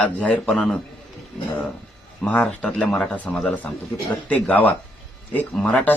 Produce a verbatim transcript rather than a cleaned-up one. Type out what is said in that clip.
आज जाहीरपणानं अं, महाराष्ट्रातल्या मराठा समाजाला सांगतो की प्रत्येक गावात एक मराठा.